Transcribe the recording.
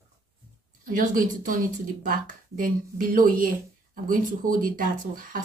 I'm just going to turn it to the back. Then below here, I'm going to hold the dart of half.